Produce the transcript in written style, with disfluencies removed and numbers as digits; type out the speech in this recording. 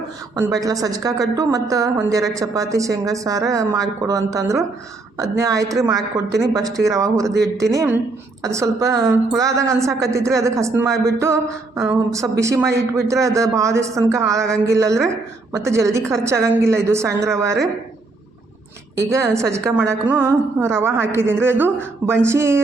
ಒಂದು ಬಟ್ಲ ಸಜ್ಜಕ ಕಟ್ಟು ಮತ್ತು ಒಂದೆರಡು ಚಪಾತಿ ಶೇಂಗಾ ಸಾರು ಮಾಡಿಕೊಡು ಅಂತಂದರು. ಅದನ್ನೇ ಆಯ್ತು ರೀ, ಮಾಡಿಕೊಡ್ತೀನಿ. ಫಸ್ಟಿಗೆ ರವೆ ಹುರಿದು ಇಡ್ತೀನಿ. ಅದು ಸ್ವಲ್ಪ ಹುಳ ಆದಂಗೆ ಅನ್ಸಾಕತ್ತಿತ್ತು ರೀ. ಅದಕ್ಕೆ ಹಸನು ಮಾಡಿಬಿಟ್ಟು ಸ್ವಲ್ಪ ಬಿಸಿ ಮಾಡಿ ಇಟ್ಬಿಟ್ರೆ ಅದು ಭಾಳ ದಿವ್ಸ ತನಕ ಹಾಳಾಗಂಗಿಲ್ಲಲ್ರಿ, ಮತ್ತು ಜಲ್ದಿ ಖರ್ಚಾಗಂಗಿಲ್ಲ. ಇದು ಸಣ್ಣ ರವೆ ರೀ. ಈಗ ಸಜ್ಜಕ ಮಾಡೋಕ್ಕೂ ರವೆ ಹಾಕಿದ್ದೀನಿ ರೀ. ಅದು ಬನ್ಸಿ.